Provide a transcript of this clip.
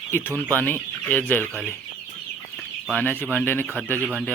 इथून पाणी येत जाईल खाली. पाण्याची भांडी आणि खाद्याची भांडी.